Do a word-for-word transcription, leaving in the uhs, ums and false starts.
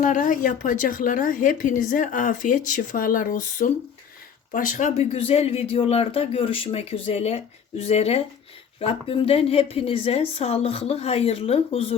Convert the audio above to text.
Yapacaklara hepinize afiyet şifalar olsun. Başka bir güzel videolarda görüşmek üzere. üzere. Rabbimden hepinize sağlıklı, hayırlı, huzurlu.